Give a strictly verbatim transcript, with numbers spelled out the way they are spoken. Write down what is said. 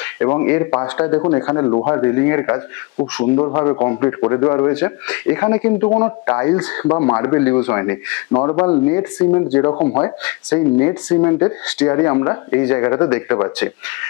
এবং এর পাশটায় দেখুন, এখানে লোহার রেলিং এর কাজ খুব সুন্দরভাবে কমপ্লিট করে দেওয়া রয়েছে। এখানে কিন্তু কোনো টাইলস বা মার্বেল ইউজ হয়নি, normal net cement যেরকম হয় সেই নেট সিমেন্টের স্টেয়ারই আমরা এই জায়গাটাতে দেখতে পাচ্ছি।